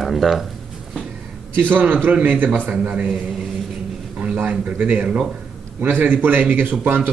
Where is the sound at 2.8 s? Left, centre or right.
Right.